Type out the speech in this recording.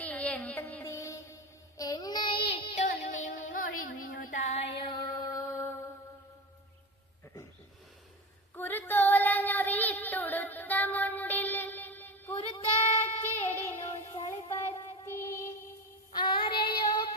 എന്തി എണ്ണയിട്ടൊന്നിങ്ങൊഴിഞ്ഞു തായോ. കുരുത്തോല ഞൊറിയിട്ടുടുത്ത മുണ്ടിൽ കുരുത്തക്കേടിനു ചളി പറ്റി ആരെയോ.